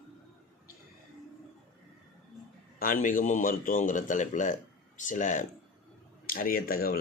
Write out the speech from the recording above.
ஆன்மீகமும் மருத்துவங்கிற தலைப்பில் சில அரிய தகவல்.